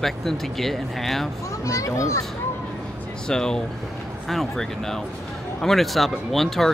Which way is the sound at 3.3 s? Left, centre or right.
Centre.